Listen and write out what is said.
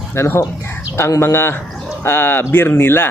Ano ho? Ang mga beer nila.